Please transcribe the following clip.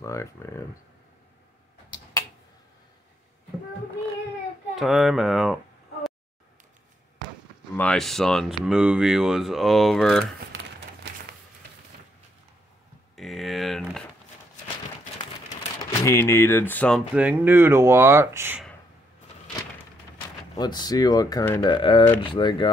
Knife, man. Time out. My son's movie was over, and he needed something new to watch. Let's see what kind of edge they got.